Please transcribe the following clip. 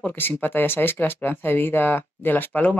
porque sin pata ya sabéis que la esperanza de vida de las palomas.